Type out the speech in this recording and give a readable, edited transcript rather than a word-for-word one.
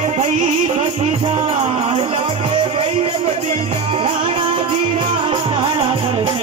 भई भतीजा लागे भई भतीजा। राणा जी रा।